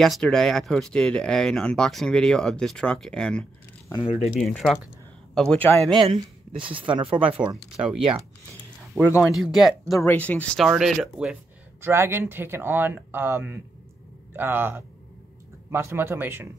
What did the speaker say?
Yesterday, I posted an unboxing video of this truck and another debuting truck, of which I am in. This is Thunder 4x4. So, yeah. We're going to get the racing started with Dragon taking on Monster Motomation.